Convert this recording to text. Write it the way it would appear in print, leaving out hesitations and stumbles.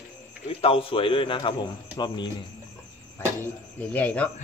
เฮ้ย เตาสวยด้วยนะครับผม รอบนี้เนี่ย ไปเรื่อยๆ เนาะ